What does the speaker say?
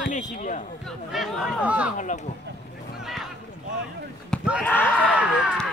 10이야. 하려고.